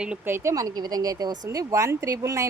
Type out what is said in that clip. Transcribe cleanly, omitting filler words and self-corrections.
Look అయితే మనకి ఈ విధంగా అయితే వస్తుంది. 1999.